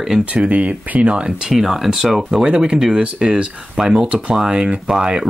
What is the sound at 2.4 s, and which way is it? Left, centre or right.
Speech, right.